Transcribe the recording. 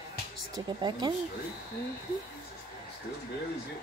Stick it back in. Still barely get.